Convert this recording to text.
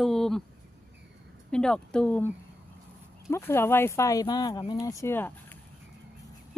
ตูม เป็นดอกตูม มะเขือไวไฟมากอะไม่น่าเชื่อ